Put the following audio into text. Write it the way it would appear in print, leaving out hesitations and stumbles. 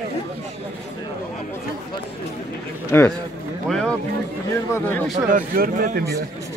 Evet. Bayağı büyük bir yer var. O kadar görmedim ya.